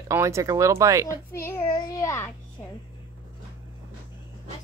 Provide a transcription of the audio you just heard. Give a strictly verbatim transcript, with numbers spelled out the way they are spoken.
Only take a little bite. Let's see her reaction.